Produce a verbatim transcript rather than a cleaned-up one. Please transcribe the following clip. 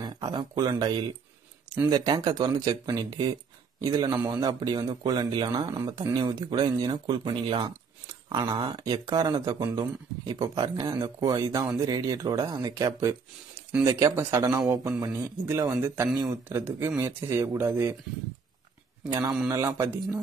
அதான் coolant oil. இந்த டேங்கை திறந்து செக் பண்ணிவிட்டு இதில் நம்ம வந்து அப்படி வந்து கூலண்ட் இல்லைன்னா நம்ம தண்ணி ஊற்றி கூட இன்ஜினை கூல் பண்ணிக்கலாம். ஆனால் எக்காரணத்தை கொண்டும் இப்போ பாருங்கள், அந்த கூ இதுதான் வந்து ரேடியேட்டரோட அந்த கேப்பு. இந்த கேப்பை சடனாக ஓப்பன் பண்ணி இதில் வந்து தண்ணி ஊற்றுறதுக்கு முயற்சி செய்யக்கூடாது. ஏன்னா முன்னெல்லாம் பார்த்தீங்கன்னா